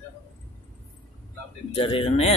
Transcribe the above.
Jarir na yan.